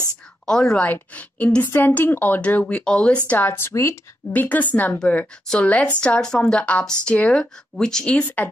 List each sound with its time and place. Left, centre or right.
0.5 s a woman's voice: centre
0.8 s a woman's voice: left
3.3 s speech: left
4.3 s a woman's voice: left